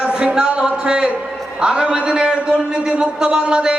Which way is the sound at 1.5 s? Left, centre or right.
Right.